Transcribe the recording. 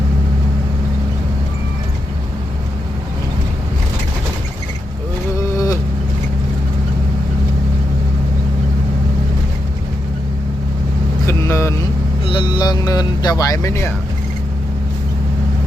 เออ ขึ้นเนิน ลงเนินจะไหวไหมเนี่ย